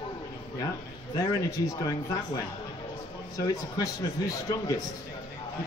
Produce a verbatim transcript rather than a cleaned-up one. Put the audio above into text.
Yeah? Their energy is going that way. So it's a question of who's strongest.